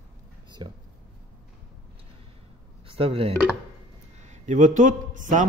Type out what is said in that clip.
Все. Вставляем. И вот тут сам.